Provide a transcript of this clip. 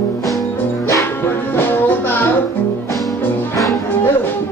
That's what it's all about. We got to know.